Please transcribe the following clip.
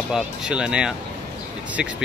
Up, chilling out. It's 6